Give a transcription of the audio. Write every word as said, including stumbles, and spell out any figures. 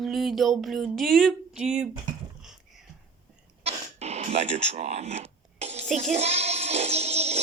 W deep deep. Megatron. Sekiz.